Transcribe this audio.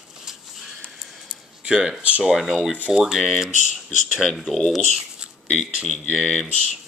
Okay, so I know we 4 games is 10 goals, 18 games.